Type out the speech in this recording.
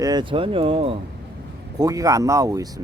전혀 고기가 안 나오고 있습니다.